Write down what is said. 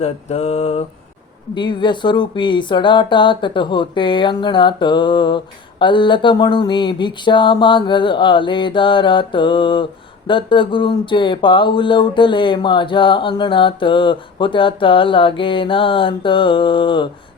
दत्त. दिव्य स्वरूपी सडा टाकत होते अंगणात, अल्लक म्हणून भिक्षा मागत आले दारात. दत्तगुरूंचे पाऊल उठले माझ्या अंगणात, होत्याचा लागे अंत.